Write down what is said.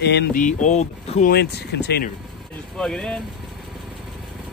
In the old coolant container. Just plug it in.